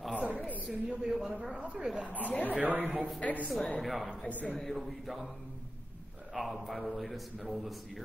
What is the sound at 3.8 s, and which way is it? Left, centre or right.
A man's voice, centre.